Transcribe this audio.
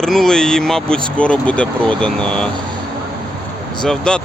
Вернули її, мабуть, скоро буде продана. Завдаток.